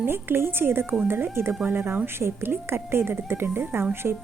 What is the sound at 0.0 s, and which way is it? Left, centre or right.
A woman's voice, right.